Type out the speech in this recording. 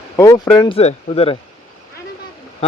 ഓ friends ഉദരെ.